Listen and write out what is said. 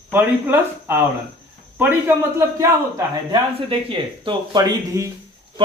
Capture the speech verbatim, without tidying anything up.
परि प्लस आवरण। परि का मतलब क्या होता है, ध्यान से देखिए तो परिधि।